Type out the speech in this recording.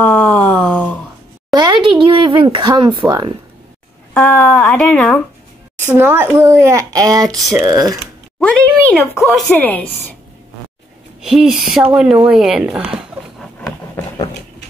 Oh. Where did you even come from? I don't know. It's not really an answer. What do you mean? Of course it is. He's so annoying.